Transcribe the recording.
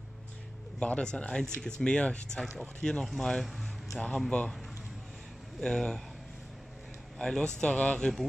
War das ein einziges Meer? Ich zeige auch hier nochmal. Da haben wir Aylostera